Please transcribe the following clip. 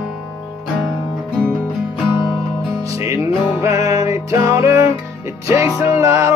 Said nobody taught her it takes a lot.